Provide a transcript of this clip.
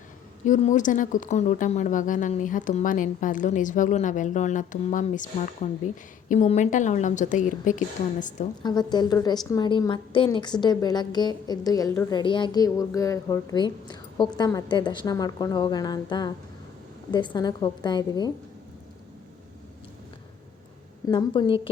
ಇವ್ರು ಮೂರು ಜನ ಕುತ್ಕೊಂಡು ಊಟ ಮಾಡುವಾಗ ನಂಗೆ ನೇಹ ತುಂಬ ನೆನಪಾದ್ಲು. ನಿಜವಾಗ್ಲೂ ನಾವೆಲ್ಲರೂ ಅವಳನ್ನ ತುಂಬ ಮಿಸ್ ಮಾಡ್ಕೊಂಡ್ವಿ. ಈ ಮೂಮೆಂಟಲ್ಲಿ ಅವಳು ನಮ್ಮ ಜೊತೆ ಇರಬೇಕಿತ್ತು ಅನ್ನಿಸ್ತು. ಅವತ್ತೆಲ್ಲರೂ ರೆಸ್ಟ್ ಮಾಡಿ ಮತ್ತೆ ನೆಕ್ಸ್ಟ್ ಡೇ ಬೆಳಗ್ಗೆ ಎದ್ದು ಎಲ್ಲರೂ ರೆಡಿಯಾಗಿ ಊರಿಗೆ ಹೊರಟ್ವಿ. ಹೋಗ್ತಾ ಮತ್ತೆ ದರ್ಶನ ಮಾಡ್ಕೊಂಡು ಹೋಗೋಣ ಅಂತ ದೇವಸ್ಥಾನಕ್ಕೆ ಹೋಗ್ತಾ ಇದ್ದೀವಿ. ನಮ್ಮ ಪುಣ್ಯಕ್ಕೆ.